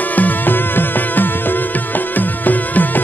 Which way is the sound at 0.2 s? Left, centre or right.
Left.